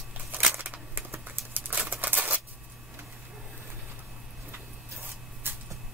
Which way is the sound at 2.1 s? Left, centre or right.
Right.